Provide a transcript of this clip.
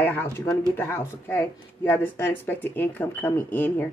A house. You're going to get the house, okay? You have this unexpected income coming in here.